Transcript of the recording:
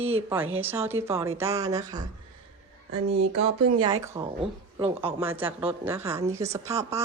ปล่อยให้เช่าที่ฟลอริดานะคะ อันนี้ก็เพิ่งย้ายของลงออกมาจากรถนะคะ นี่คือสภาพบ้าน